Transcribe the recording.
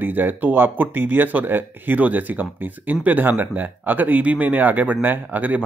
दी जाए तो आपको TVS और हीरो जैसी कंपनीज, इन पे ध्यान रखना है। अगर ईवी में इन्हें आगे बढ़ना है, अगर ये।